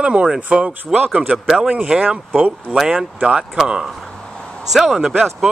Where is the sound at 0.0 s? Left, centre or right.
Right.